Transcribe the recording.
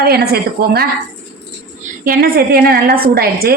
எண்ணெய் சேர்த்துக்கோங்க. எண்ணெய் சேர்த்து எண்ணெய் நல்லா சூடாயிடுச்சு.